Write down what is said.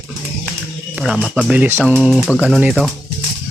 Para mapabilis ang pag ano nito.